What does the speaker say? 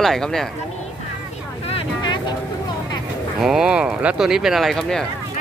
ไหร่ครับเนี่ย อ๋อแล้วตัวนี้เป็นอะไรครับเนี่ย?